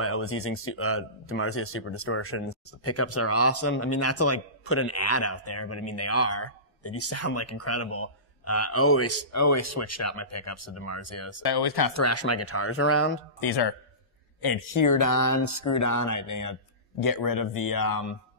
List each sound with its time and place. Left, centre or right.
0.0 s speech: left
14.4 s speech: left
17.0 s speech: left